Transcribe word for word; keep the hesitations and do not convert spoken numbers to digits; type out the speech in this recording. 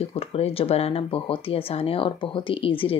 कुरकुरे जो बनाना बहुत ही आसान है और बहुत ही ईजी।